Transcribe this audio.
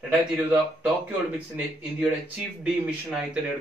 2020 Tokyo ഒളിമ്പിക്സിന്റെ ഇന്ത്യയുടെ chief D മിഷനായി.